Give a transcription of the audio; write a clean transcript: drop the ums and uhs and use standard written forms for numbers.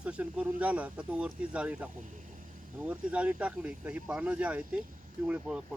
शोषण करून झालं का तो वरती जाळी टाकून देतो आणि वरती जाळी टाकली का ही पानं जे आहे ते पिवळे पडून.